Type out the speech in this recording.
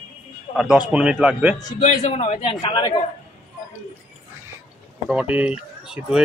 আর 10-15 minute লাগবে। সিদ্ধ হয়েছে মনে হয়, দেন কালারে। মোটামুটি সিদ্ধ হয়ে।